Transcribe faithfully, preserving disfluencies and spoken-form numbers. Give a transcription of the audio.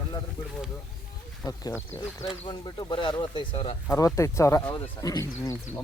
ಎಲ್ಲಾದ್ರೂ ಬಿಡ್ಬೋದು. Okay okay ಇದು ಪ್ರೈಸ್ ಬಂದ್ಬಿಟ್ಟು ಬರೀ ಅರವತ್ತೈದು ಸಾವಿರ. ಅರವತ್ತೈದು ಸಾವಿರ. ಹೌದು ಸರ್. ಹ್ಞೂ.